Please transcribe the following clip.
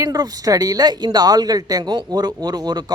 Roof ஸ்டடியில் இந்த algal டேங்கும் ஒரு ஒரு ஒரு.